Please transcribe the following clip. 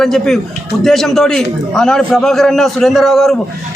చెప్పి ఉద్దేశంతో ఆనాడు ప్రభాకర్ అన్న, సురేందర్రావు గారు.